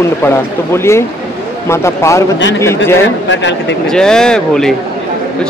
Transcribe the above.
कुंड पड़ा। तो बोलिए माता पार्वती की जय, जय भोले। तो।